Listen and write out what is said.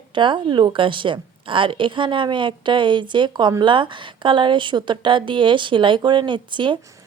একটা লুক আসে। আর এখানে আমি একটা এই যে কমলা কালারের সুতোটা দিয়ে সেলাই করে নিচ্ছি।